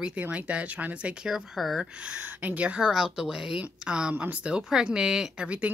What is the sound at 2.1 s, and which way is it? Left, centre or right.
A woman's voice, centre.